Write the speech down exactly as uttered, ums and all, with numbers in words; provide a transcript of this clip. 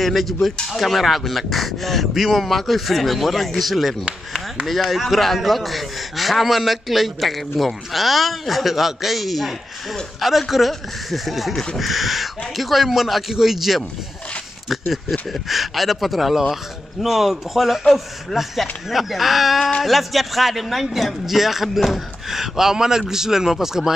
Ne ci ba caméra bi nag bii moom maa koy filmer, moo tax gisu leen ma. Nijaay Coura ngoog xaama nag lay tag ak moom. Ah waaw kay, ana Coura ki koy mën ak ki koy jéem. Aïda Patra la wax. Non, xoola ëf laf cat nañ dem. Laf cat xaadim nañ dem. Jeex na. Waaw, man nag gisu leen ma parce que.